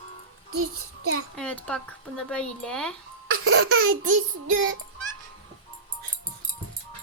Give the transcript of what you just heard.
Düştü. Evet bak, bu da böyle. Düştü.